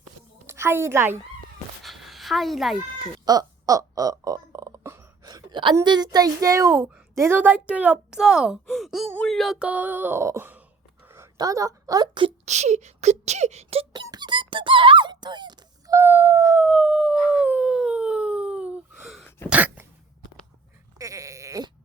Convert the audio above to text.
하이라이트. 하이라이트. 안 되겠다, 이제요. 내려갈 줄 없어. 올라가. 나다, 아, 그치, 그치. 내 준비됐다, 할수 있어. 탁.